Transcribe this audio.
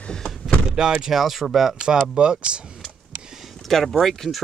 From the Dodge House for about $5. It's got a brake control.